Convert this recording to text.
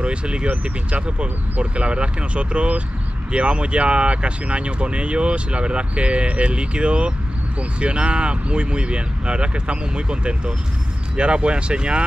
Probéis el líquido antipinchazos porque la verdad es que nosotros llevamos ya casi un año con ellos y la verdad es que el líquido funciona muy muy bien. La verdad es que estamos muy contentos. Y ahora voy a enseñar.